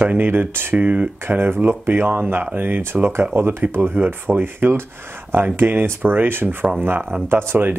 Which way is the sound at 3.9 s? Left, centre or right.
Right.